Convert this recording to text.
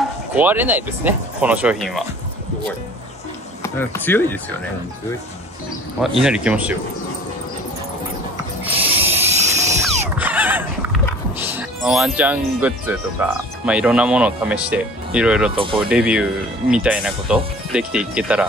壊れないですね、この商品は。すごい。うん、強いですよね。うん、強い。あ、稲荷来ましたよ。ワンちゃんグッズとか、まあ、いろんなものを試して、いろいろとこうレビューみたいなことできていけたら。